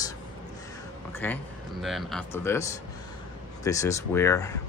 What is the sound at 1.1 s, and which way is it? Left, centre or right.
A man's voice, centre.